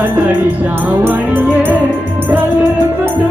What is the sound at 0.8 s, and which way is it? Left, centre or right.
Music, right.